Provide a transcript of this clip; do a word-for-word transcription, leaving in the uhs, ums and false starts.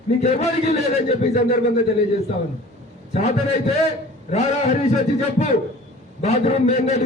మీకు ఎవరికి లేదని చెప్పి ఈ సందర్భంగా తెలియజేస్తా ఉన్నా. చేతనైతే రారా హరీష్, వచ్చి చెప్పు, బాత్రూమ్ మేము.